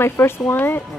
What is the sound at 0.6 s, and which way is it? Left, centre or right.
Speech, left.